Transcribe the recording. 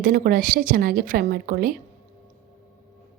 ಇದನ್ನು ಕೂಡ ಅಷ್ಟೇ ಚೆನ್ನಾಗಿ ಫ್ರೈ ಮಾಡ್ಕೊಳ್ಳಿ.